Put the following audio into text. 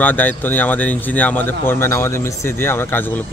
দায়িত্ব নিয়ে আমাদের ইঞ্জিনিয়ার, আমাদের ফোরম্যান, আমাদের মিস্ত্রি দিয়ে আমরা কাজগুলো।